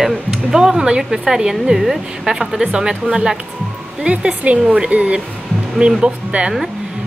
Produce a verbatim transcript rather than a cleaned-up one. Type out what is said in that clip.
Vad hon har gjort med färgen nu, vad jag fattade som, är att hon har lagt lite slingor i min botten.